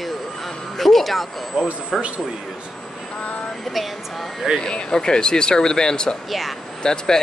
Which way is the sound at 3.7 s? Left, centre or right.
Centre.